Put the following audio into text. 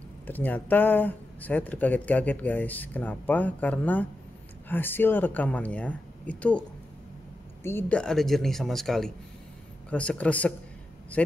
Ternyata saya terkaget-kaget guys. Kenapa? Karena hasil rekamannya itu tidak ada jernih sama sekali. Kresek-kresek. Saya